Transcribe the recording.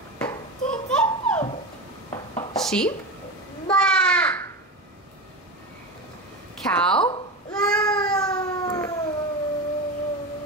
Sheep? Cow?